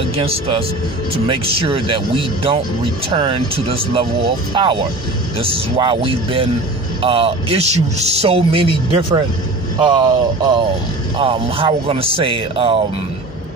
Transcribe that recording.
Against us to make sure that we don't return to this level of power. This is why we've been issued so many different, how we're going to say,